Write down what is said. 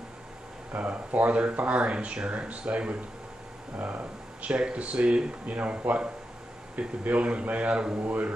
For their fire insurance. They would check to see, you know, what if the building was made out of wood.